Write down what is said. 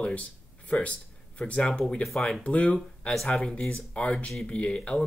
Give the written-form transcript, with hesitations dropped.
First. For example, we define blue as having these RGBA elements.